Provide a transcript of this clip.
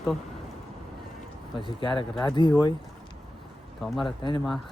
તો પછી ક્યારેક રાધી હોય તો અમારા ત્રણમાં.